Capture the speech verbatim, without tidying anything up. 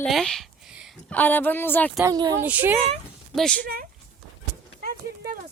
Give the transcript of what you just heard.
Arabanın uzaktan görünüşü. Dış. Ben filmde.